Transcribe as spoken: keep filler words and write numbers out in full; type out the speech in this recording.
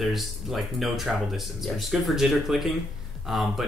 There's like no travel distance, Yeah. which is good for jitter clicking, um, but